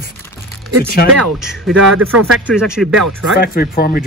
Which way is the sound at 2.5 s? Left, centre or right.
Centre.